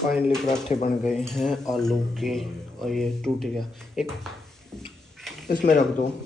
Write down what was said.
Finally पराठे बन गए हैं आलू के, और ये टूट गया एक, इसमें रख दो।